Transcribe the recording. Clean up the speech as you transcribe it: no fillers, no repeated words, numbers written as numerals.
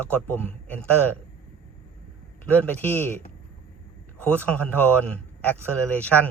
กดปุ่ม Enter เลื่อนไปที่ Cruise Control Acceleration.